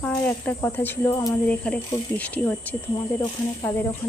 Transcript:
আর একটা কথা ছিল, আমাদের এখানে খুব বৃষ্টি হচ্ছে, তোমাদের ওখানে কাদের ওখানে?